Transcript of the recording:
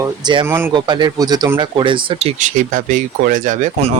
যেমন গোপালের পুজো তোমরা করে এসছো ঠিক সেইভাবেই করে যাবে, কোনো।